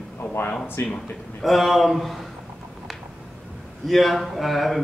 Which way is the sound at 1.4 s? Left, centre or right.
Centre.